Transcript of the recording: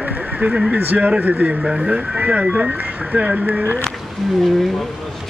Dedim bir ziyaret edeyim ben de. Geldim. Değerli